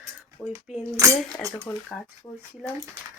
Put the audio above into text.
ওই পেন দিয়ে এতক্ষণ কাজ করছিলাম।